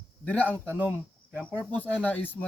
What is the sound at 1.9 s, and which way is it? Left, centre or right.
Speech, left.